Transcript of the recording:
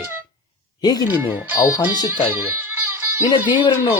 ಹೇಗೆ ನೀನು ಆಹ್ವಾನಿಸುತ್ತಾ ಇರುವೆ? ನಿನ್ನ ದೇವರನ್ನು.